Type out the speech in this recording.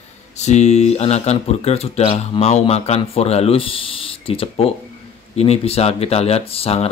Si anakan burger sudah mau makan for halus dicepuk. Ini bisa kita lihat sangat.